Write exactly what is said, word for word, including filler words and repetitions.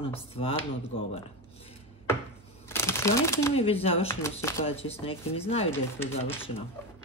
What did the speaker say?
Nam stvarno odgovara. Znači, oni koji imaju već završenu situaciju s nekim i znaju da je to završeno.